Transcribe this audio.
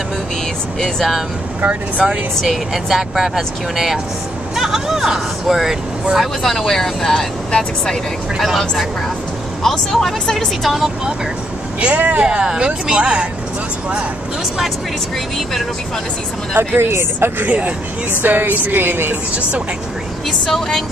Movies is Garden State, and Zach Braff has a Q&A. Nuh-uh. Word. I was unaware of that. That's exciting. I love Zach Braff. Also, I'm excited to see Donald Glover. Yeah. Good Lewis comedian. Black. Lewis Black. Lewis Black's pretty screamy, but it'll be fun to see someone that Agreed. famous. Agreed. Yeah, he's very screamy. Because he's just so angry. He's so angry.